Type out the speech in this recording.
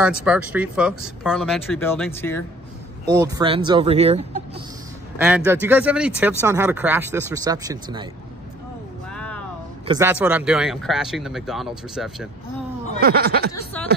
On Sparks Street, folks. Parliamentary buildings here. Old friends over here. And do you guys have any tips on how to crash this reception tonight? Oh, wow. Because that's what I'm doing. I'm crashing the McDonald's reception. Oh. I just saw